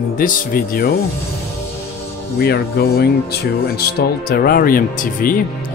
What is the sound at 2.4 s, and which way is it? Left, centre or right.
Speech, left.